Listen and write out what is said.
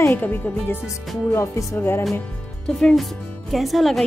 है कभी कभी, जैसे स्कूल ऑफिस वगैरह में। तो फ्रेंड्स कैसा लगा?